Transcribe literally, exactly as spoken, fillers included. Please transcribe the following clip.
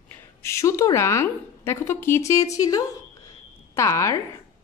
সুতরাং দেখো তো কি চেয়েছিল, তার।